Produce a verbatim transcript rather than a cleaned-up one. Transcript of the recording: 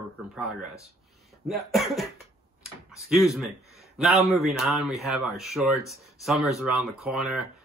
Work in progress. Now, excuse me. Now moving on, we have our shorts. Summer's around the corner.